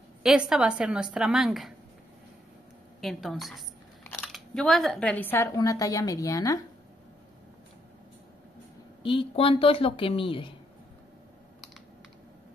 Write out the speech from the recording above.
Esta va a ser nuestra manga. Entonces, yo voy a realizar una talla mediana. ¿Y cuánto es lo que mide?